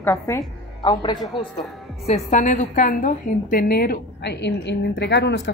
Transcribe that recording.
Café a un precio justo. Se están educando en entregar unos cafés.